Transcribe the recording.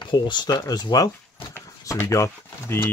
poster as well. So we got the